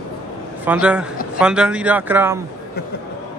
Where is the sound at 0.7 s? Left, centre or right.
Centre.